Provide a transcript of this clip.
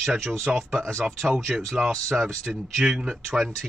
Schedules off, but as I've told you, it was last serviced in June 20.